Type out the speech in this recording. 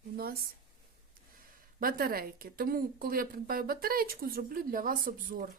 У нас батарейки. Тому, коли я придбаю батареєчку, зроблю для вас обзор.